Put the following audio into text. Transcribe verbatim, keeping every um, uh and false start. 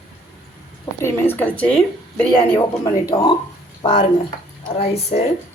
Fifteen minutes கழித்து biryani open பண்ணிட்டோம். பாருங்கள், ரைஸு.